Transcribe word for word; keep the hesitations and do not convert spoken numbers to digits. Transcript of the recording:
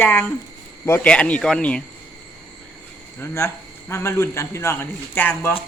จาง บ่แกะอันนี้ก่อนนี่ นั่นนะมามาลุ้นกันพี่น้องอันนี้สิจางบ่